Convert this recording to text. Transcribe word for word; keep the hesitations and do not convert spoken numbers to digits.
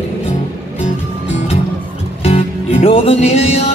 You know the near.